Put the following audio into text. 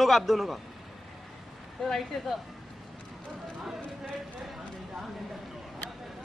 आप दोनों का। राइट से सर।